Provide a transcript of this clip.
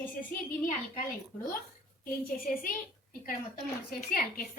చేసేసి దీన్ని అలకాలి. ఇప్పుడు క్లీన్ చేసేసి ఇక్కడ మొత్తం ముడిచేసి అలికేస్తాను.